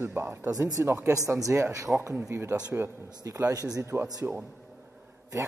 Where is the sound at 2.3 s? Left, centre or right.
Right.